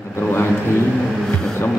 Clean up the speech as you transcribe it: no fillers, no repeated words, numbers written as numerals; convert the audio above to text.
គ្រូ IT ខ្ញុំ។